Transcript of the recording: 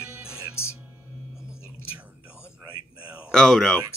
Admit, I'm a little turned on right now. Oh no.